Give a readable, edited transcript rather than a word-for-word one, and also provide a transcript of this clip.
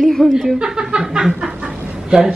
Limon diyor.